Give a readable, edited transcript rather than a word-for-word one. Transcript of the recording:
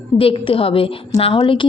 দেখতে হবে, না হলে কি।